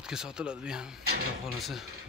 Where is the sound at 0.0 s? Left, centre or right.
Centre.